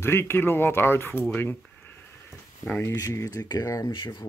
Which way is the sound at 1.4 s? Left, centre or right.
Left.